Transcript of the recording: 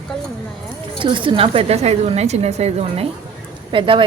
చూస్తున్నా, పెద్ద సైజు ఉన్నాయి, చిన్న సైజు ఉన్నాయి. పెద్దవి.